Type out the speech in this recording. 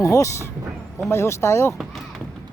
Hose. Kung may hose tayo.